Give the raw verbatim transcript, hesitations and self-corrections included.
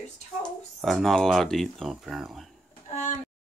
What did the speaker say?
There's toast. I'm not allowed to eat them, apparently. Um.